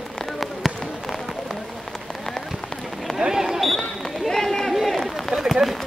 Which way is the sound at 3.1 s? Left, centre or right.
Centre.